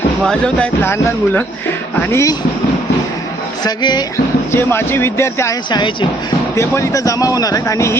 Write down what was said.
वाजवत आहेत लहान लहान मुलं आणि सगळे जे माझे विद्यार्थी आहेत शाळेचे ते पण इथं जमा होणार आहेत आणि ही.